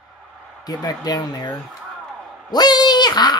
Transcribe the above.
Get back down there. Wee-haw!